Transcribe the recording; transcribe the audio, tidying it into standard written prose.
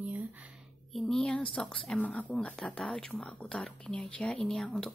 Ini yang socks emang aku nggak tata, cuma aku taruh gini aja. Ini yang untuk